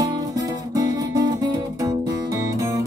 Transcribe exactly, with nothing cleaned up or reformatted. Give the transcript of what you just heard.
(no speech)